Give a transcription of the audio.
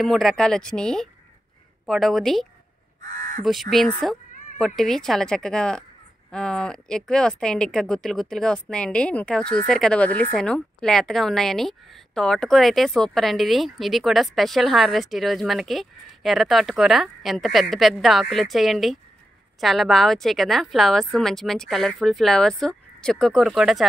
3 రకాలు వచ్చినాయి. పొడవుది, bush beans, పొట్టివి చాలా చక్కగా ఎక్కువే వస్తాయండి. ఇంకా గుత్తులు గుత్తులుగా వస్తున్నాయండి. ఇంకా చూసారు కదా, వదిలేసాను, లేతగా ఉన్నాయని. తోటకూర అయితే సూపర్ అండి. ఇది కూడా స్పెషల్ హార్వెస్ట్ ఈరోజు మనకి. ఎర్ర తోటకూర ఎంత పెద్ద పెద్ద ఆకులు వచ్చాయండి, చాలా బాగా వచ్చాయి కదా ఫ్లవర్స్, మంచి మంచి కలర్ఫుల్ ఫ్లవర్స్. చుక్కకూర కూడా చాలా.